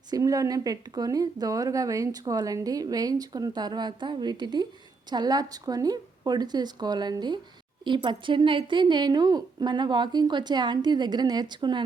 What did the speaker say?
సిమ్లోనే పెట్టుకొని దోరగా వేయించుకోవాలండి. వేయించుకున్న తర్వాత వీటిని చల్లార్చుకొని పొడి చేసుకోవాలండి. ఈ పచ్చడిని అయితే నేను మన వాకింగ్కి వచ్చే ఆంటీ దగ్గర నేర్చుకున్నాను.